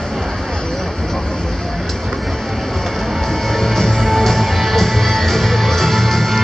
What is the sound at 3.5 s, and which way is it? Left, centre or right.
Music, centre.